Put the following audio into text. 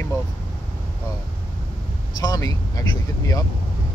Of Tommy actually hit me up.